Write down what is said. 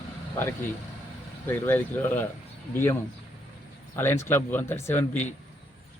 వారికి ఒక 25 కిలోల బియ్యము Lions Club 137B.